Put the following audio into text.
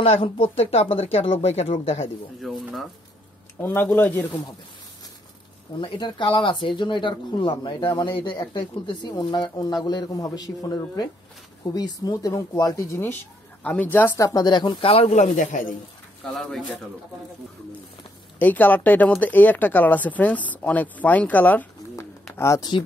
এখন প্রত্যেকটা আপনাদের catalogue by catalogue দেখাই দিব। ওড়নাগুলো যেরকম হবে, ওড়না এটার কালার আছে, এর জন্য এটার খুললাম না, এটা মানে এটা একটাই খুলতেছি। ওড়নাগুলো এরকম হবে শিফনের উপরে, খুবই স্মুথ এবং কোয়ালিটি জিনিস। আমি জাস্ট আপনাদের এখন কালারগুলো আমি দেখাই দিই, colour by catalogue. এই কালারটা, এটার মধ্যে এই একটা কালার আছে ফ্রেন্ডস, অনেক ফাইন কালার। আর থ্রি।